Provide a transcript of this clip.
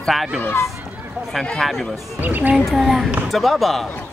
Fabulous. Fantabulous. Learn Torah. Sababa.